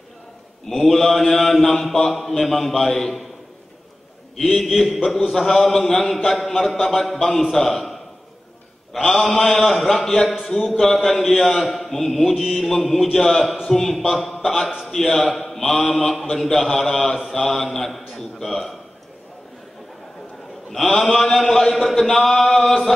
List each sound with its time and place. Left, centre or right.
0.7 s mantra: centre
4.4 s a man's voice: left
4.6 s mantra: centre
7.2 s a man's voice: centre
10.4 s mantra: centre
13.7 s a man's voice: centre
15.4 s mantra: centre
20.7 s a man's voice: centre
21.8 s mantra: centre